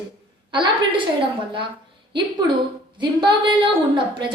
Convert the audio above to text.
అలా ప్రింట్ చేయడం వల్ల ఇప్పుడు జింబాబ్వేలో ఉన్న ప్రజలు.